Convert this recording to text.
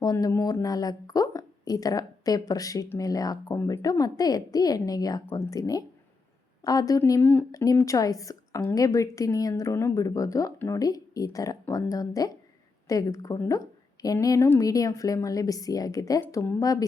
ಒಂದು 3-4 ಈ ಥರ ಪೇಪರ್ ಶೀಟ್ ಮೇಲೆ ಹಾಕ್ಕೊಂಬಿಟ್ಟು ಮತ್ತೆ ಎತ್ತಿ ಎಣ್ಣೆಗೆ ಹಾಕ್ಕೊತೀನಿ. ಅದು ನಿಮ್ಮ ಚಾಯ್ಸ್, ಹಂಗೆ ಬಿಡ್ತೀನಿ ಅಂದ್ರೂ ಬಿಡ್ಬೋದು. ನೋಡಿ, ಈ ಥರ ಒಂದೊಂದೇ ತೆಗೆದುಕೊಂಡು ಎಣ್ಣೆನೂ ಮೀಡಿಯಮ್ ಫ್ಲೇಮಲ್ಲೇ ಬಿಸಿಯಾಗಿದೆ, ತುಂಬ ಬಿಸಿ.